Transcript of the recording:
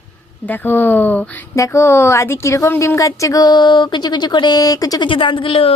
দেখো দেখো আদি কিরকম ডিম খাচ্ছে গো, কুচি কুচি করে, কুচি কুচি দাঁতগুলো।